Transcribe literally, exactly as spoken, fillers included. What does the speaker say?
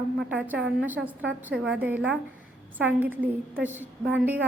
मठाच्या अन्नछत्रात सेवा द्यायला सांगितली. तशी भांडी.